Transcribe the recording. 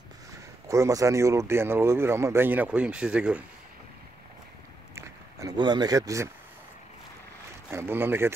Koymasan iyi olur diyenler olabilir ama ben yine koyayım, siz de görün. Yani bu memleket bizim. Yani bu memleket.